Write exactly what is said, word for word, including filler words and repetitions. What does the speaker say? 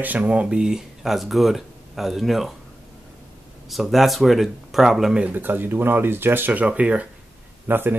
Won't be as good as new. So that's where the problem is, because you're doing all these gestures up here, nothing.